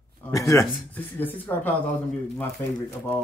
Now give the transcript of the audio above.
Yeah, 60 Guard Pile is always gonna be my favorite of all.